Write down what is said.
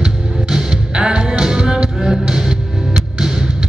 I am my breath.